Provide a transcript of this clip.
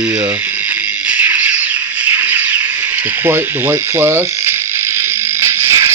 The white flash.